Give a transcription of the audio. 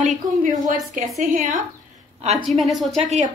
वालेकुम व्यूअर्स, कैसे हैं आप? आज ही मैंने सोचा कि।